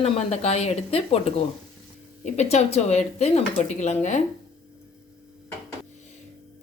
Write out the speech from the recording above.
நம்ம அந்த காயை எடுத்து போட்டுக்குவோம். இப்போ சவுச்சவை எடுத்து நம்ம கொட்டிக்கலாங்க.